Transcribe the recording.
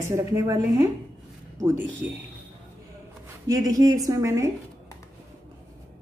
रखने वाले हैं वो देखिए, ये देखिए इसमें मैंने।